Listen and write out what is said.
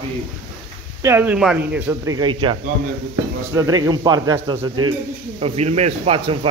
Ia zi, Maline, să trec aici. Doamne ajută, să trec în partea asta, să te filmez față în față.